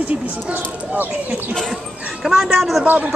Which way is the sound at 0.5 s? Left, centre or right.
Right.